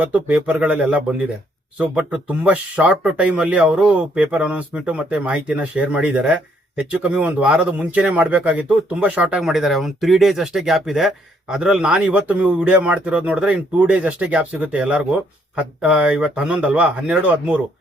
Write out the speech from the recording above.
ಇವತ್ತು ಪೇಪರ್ಗಳಲ್ಲೆಲ್ಲ ಬಂದಿದೆ. So but ತುಂಬಾ ಶಾರ್ಟ್ ಟೈಮ್ ಅಲ್ಲಿ ಅವರು ಪೇಪರ್ ಅನೌನ್ಸ್ಮೆಂಟ್ ಮತ್ತೆ ಮಾಹಿತಿನ ಶೇರ್ ಮಾಡಿದ್ದಾರೆ. ಹೆಚ್ಚು ಕಮ್ಮಿ ಒಂದು ವಾರದ ಮುಂಚೆನೆ ಮಾಡಬೇಕಾಗಿತ್ತು, ತುಂಬಾ ಶಾರ್ಟ್ ಆಗಿ ಮಾಡಿದ್ದಾರೆ. ಒಂದು 3 ಡೇಸ್ ಅಷ್ಟೇ ಗ್ಯಾಪ್ ಇದೆ. ಅದರಲ್ಲಿ ನಾನು ಇವತ್ತು ನೀವು ವಿಡಿಯೋ ಮಾಡ್ತಿರೋದು ನೋಡಿದ್ರೆ ಇನ್ 2 ಡೇಸ್ ಅಷ್ಟೇ ಗ್ಯಾಪ್ ಸಿಗುತ್ತೆ ಎಲ್ಲರಿಗೂ. ಇವತ್ತು 11 ಅಲ್ವಾ? 12, 13.